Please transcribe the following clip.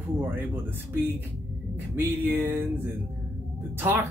Who are able to speak, comedians and the talkers.